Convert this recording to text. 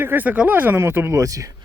Якась така лажа на мотоблоці.